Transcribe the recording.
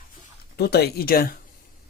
Tutaj idzie.